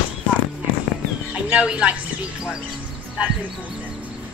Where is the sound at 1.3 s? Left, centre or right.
Centre.